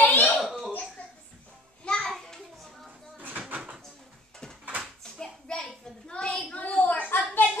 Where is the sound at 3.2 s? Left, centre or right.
Right.